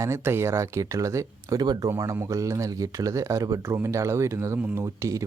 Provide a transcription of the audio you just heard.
തയ്യാറാക്കിയിട്ടുള്ളത്. ഒരു ബെഡ്റൂമാണ് മുകളിൽ നൽകിയിട്ടുള്ളത്. ആ ഒരു ബെഡ്റൂമിന്റെ അളവ് വരുന്നത് 320.